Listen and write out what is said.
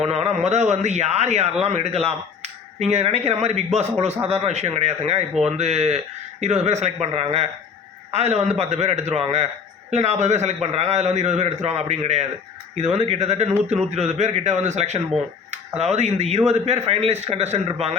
பண்ணுவாங்கன்னா, வந்து யார் யாரெல்லாம் எடுக்கலாம். நீங்கள் நினைக்கிற மாதிரி பிக் பாஸ் அவ்வளோ சாதாரண விஷயம் கிடையாதுங்க. இப்போ வந்து 20 பேர் செலக்ட் பண்ணுறாங்க, அதில் வந்து 10 பேர் எடுத்துருவாங்க. இல்லை 40 பேர் செலக்ட் பண்ணுறாங்க, அதில் வந்து 20 பேர் எடுத்துருவாங்க அப்படின்னு கிடையாது. இது வந்து கிட்டத்தட்ட 100 120 பேர் கிட்ட வந்து செலெக்ஷன் போகும். அதாவது இந்த 20 பேர் ஃபைனலிஸ்ட் கண்டஸ்டன்ட் இருப்பாங்க.